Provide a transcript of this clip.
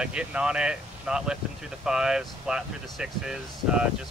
Getting on it, not lifting through the fives, flat through the sixes, just